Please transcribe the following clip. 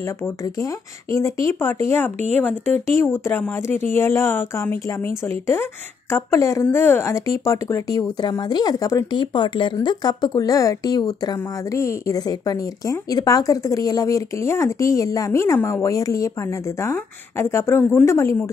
போட்டிருக்கேன். இந்த டீ பாட்டையே அப்படியே வந்துட்டு டீ ஊற்றுற மாதிரி ரியலாக காமிக்கலாமேன்னு சொல்லிட்டு கப்பிலேருந்து அந்த டீ பாட்டுக்குள்ளே டீ ஊற்றுற மாதிரி, அதுக்கப்புறம் டீ பாட்டிலேருந்து கப்புக்குள்ளே டீ ஊற்றுற மாதிரி இதை செட் பண்ணியிருக்கேன். இது பார்க்குறதுக்கு ரியலாகவே இருக்கு இல்லையா? அந்த டீ எல்லாமே நம்ம ஒயர்லேயே பண்ணது தான். அதுக்கப்புறம் குண்டு மல்லி.